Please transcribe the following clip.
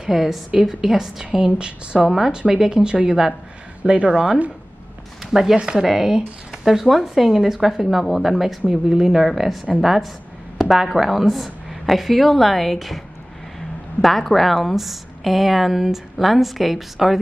Because if it has changed so much, maybe I can show you that later on. But yesterday, there's one thing in this graphic novel that makes me really nervous, and that's backgrounds. I feel like backgrounds and landscapes are